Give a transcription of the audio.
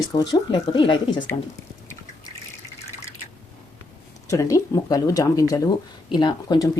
తీసుకోవచ్చు, లేకపోతే ఇలా అయితే తీసేసుకోండి. చూడండి, ముక్కలు, జామ గింజలు ఇలా కొంచెం.